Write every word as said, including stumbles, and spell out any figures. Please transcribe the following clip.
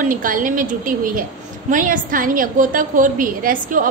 निकालने में जुटी हुई है। वहीं स्थानीय गोताखोर भी रेस्क्यू।